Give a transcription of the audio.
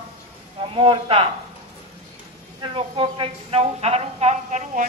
કમોરતા એ લોકો કંઈક નવું સારું કામ કરવું હોય.